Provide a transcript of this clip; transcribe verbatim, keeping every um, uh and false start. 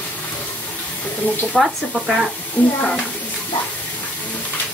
Поэтому купаться пока никак.